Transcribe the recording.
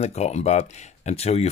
The cotton bud until you